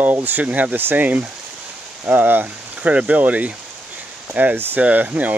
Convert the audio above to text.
Shouldn't have the same credibility as, you know,